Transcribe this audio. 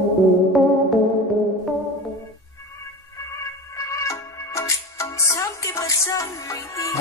(no speech)